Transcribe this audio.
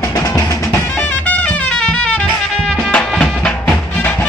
(no speech)